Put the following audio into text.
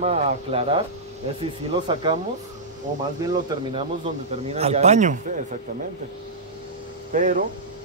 A aclarar es si sí lo sacamos o más bien lo terminamos donde termina ya al paño. Exactamente. Pero.